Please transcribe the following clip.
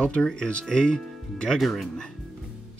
Sculptor is A. Gagarin.